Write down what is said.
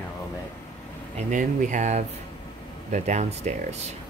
A little bit. And then we have the downstairs.